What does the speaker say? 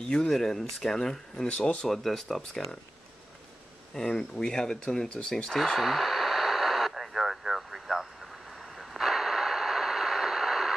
Uniden scanner, and it's also a desktop scanner. And we have it tuned into the same station. 00 3000.